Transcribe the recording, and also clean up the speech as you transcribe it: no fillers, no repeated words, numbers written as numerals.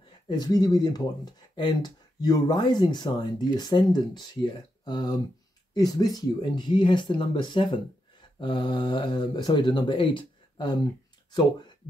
It's really, really important. And your rising sign, the ascendant here, is with you, and he has the number 7. Sorry, the number 8. So